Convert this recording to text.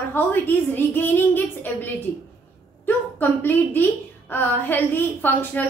How it is regaining its ability to complete the healthy functional.